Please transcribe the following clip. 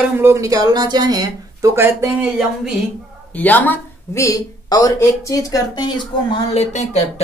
हम लोग निकालना चाहें तो कहते हैं MV, और एक चीज करते हैं, इसको मान लेते हैं कैपिटल।